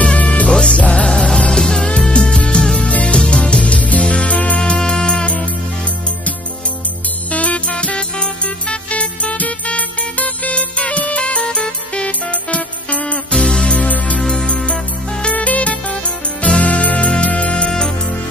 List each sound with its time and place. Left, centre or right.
0.0 s music: left
0.5 s music: centre
0.7 s music: left
1.0 s music: centre
2.9 s music: left
4.6 s music: left
7.3 s music: left
7.7 s music: left
13.3 s music: left
13.7 s music: left
14.2 s music: left
15.2 s music: left
17.6 s music: centre